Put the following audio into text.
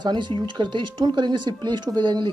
आसानी से यूज करते हैं। इंस्टॉल करेंगे, सिर्फ प्ले स्टोर पे जाएंगे।